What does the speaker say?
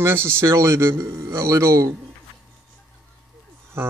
Necessarily a little.